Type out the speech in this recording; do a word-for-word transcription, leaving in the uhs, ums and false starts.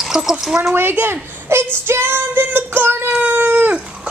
Coco run away again. It's jammed in the corner.